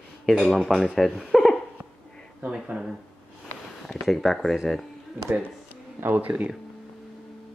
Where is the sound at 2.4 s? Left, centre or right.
Centre.